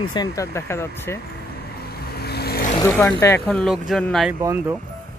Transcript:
Centre দেখা যাচ্ছে। দোকানটা এখন লোকজন নাই, বন্ধ।